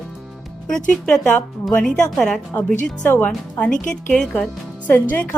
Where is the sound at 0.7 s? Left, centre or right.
Centre.